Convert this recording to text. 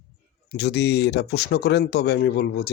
যদি এটা প্রশ্ন করেন তবে আমি বলবো যে।